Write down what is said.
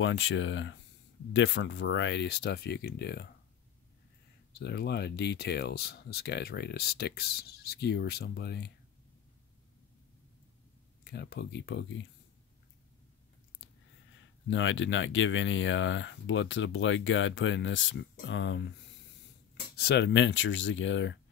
Bunch of different variety of stuff you can do. So there are a lot of details. This guy's ready to skewer somebody. Kind of pokey pokey. No, I did not give any blood to the blood god putting this set of miniatures together.